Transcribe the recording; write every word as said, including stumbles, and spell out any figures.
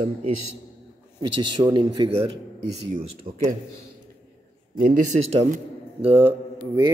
Is which is shown in figure is used. Okay, in this system the weight.